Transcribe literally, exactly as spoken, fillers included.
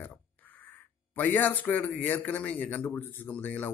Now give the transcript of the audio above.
Pi r ஸ்கொயருக்கு ஏற்கனவே இங்கே கண்டுபிடிச்சி வச்சிருக்கோம் பார்த்தீங்களா?